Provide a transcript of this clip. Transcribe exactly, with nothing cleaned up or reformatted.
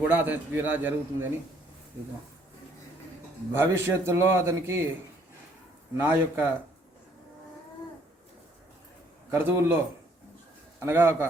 కూడా అతని ద్వారా జరుగుతుందని చెప్తున్నాం. భవిష్యత్తులో అతనికి నా యొక్క క్రతువుల్లో అనగా ఒక.